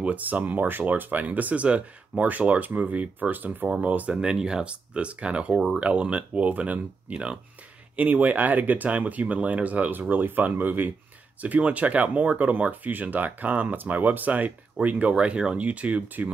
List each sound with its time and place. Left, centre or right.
0.0 s speech: right
4.2 s speech: centre